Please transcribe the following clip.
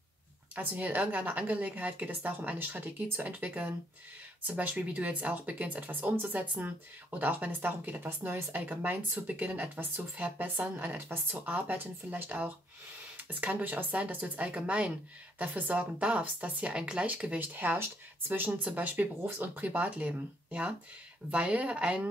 Also hier in irgendeiner Angelegenheit geht es darum, eine Strategie zu entwickeln. Zum Beispiel, wie du jetzt auch beginnst, etwas umzusetzen oder auch wenn es darum geht, etwas Neues allgemein zu beginnen, etwas zu verbessern, an etwas zu arbeiten vielleicht auch. Es kann durchaus sein, dass du jetzt allgemein dafür sorgen darfst, dass hier ein Gleichgewicht herrscht zwischen zum Beispiel Berufs- und Privatleben, ja, weil ein